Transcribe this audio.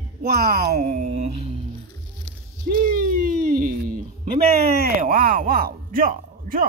Wow. Meme, wow, wow, jo, jo.